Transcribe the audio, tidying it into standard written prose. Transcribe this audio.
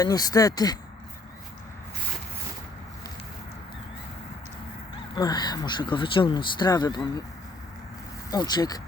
Niestety. Muszę go wyciągnąć z trawy, bo mi uciekł.